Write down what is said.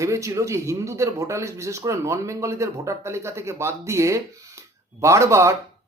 ভেবেছিল যে হিন্দুদের ভোটার লিস্ট, বিশেষ করে নন বেঙ্গলিদের ভোটার তালিকা থেকে বাদ দিয়ে বারবার